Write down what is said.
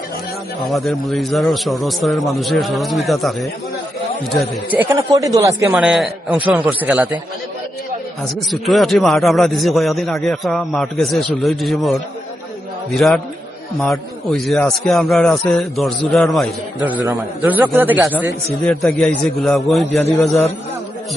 আমাদের মৌলভীবাজারের সর্বস্তরের মানুষের সহযোগিতা থাকে এটাতে। এখানে কটি দল আজকে মানে অংশগ্রহণ করছে খেলাতে? আজকে ছোট্ট একটি মাঠ আমরা দিছি, কয়েকদিন আগে একটা মাঠ গেছে 16ই ডিসেম্বর, বিরাট মাঠ হয়েছে। আজকে আমরা আছে 10 জোড়ার মাইল। 10 জোড়া মানে 10 জোড়া কোথা থেকে আসছে? সিলেট থেকে আইছে, গোলাপগঞ্জ, বিয়ানীবাজার।